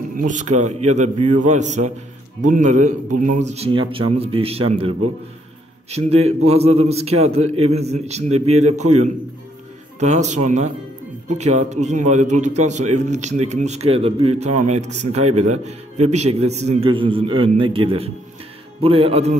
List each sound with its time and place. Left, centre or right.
0.1 s a man's voice: right
9.9 s a man's voice: right